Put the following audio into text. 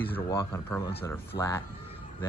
Easier to walk on apartments that are flat.